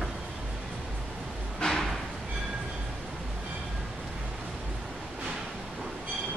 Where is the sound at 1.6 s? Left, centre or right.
Left.